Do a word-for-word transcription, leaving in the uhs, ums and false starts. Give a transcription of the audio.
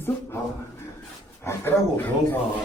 아, 아 끄라고 동영상.